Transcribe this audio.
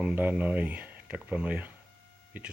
No i tak planuję. Wiecie.